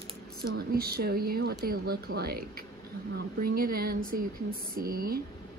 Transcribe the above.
So let me show you what they look like. I'll bring it in so you can see.